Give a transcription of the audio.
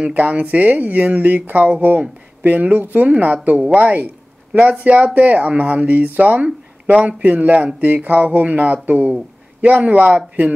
ၵၢင်သေ ယိုၼ်ႈလိၵ်ႈၶဝ်ႈႁူမ်ႈ ပဵၼ်လုၵ်ႈၸုမ်းၼႃႇတူဝ်ႇဝႆႉ။ ရတ်ႉသျႃးတႄႉ ဢမ်ႇႁၼ်လီၸွမ်း လွင်ႈၾိၼ်ႇလႅၼ်ႇတေၶဝ်ႈႁူမ်ႈၼႃႇတူဝ်ႇ ယွၼ်ႉဝႃႈ ၾိၼ်ႇ